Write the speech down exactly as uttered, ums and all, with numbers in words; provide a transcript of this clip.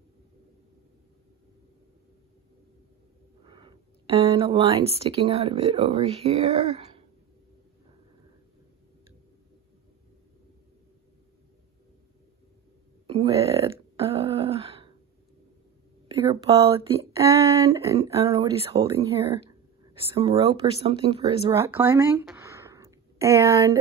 And a line sticking out of it over here with a bigger ball at the end. And I don't know what he's holding here. Some rope or something for his rock climbing. And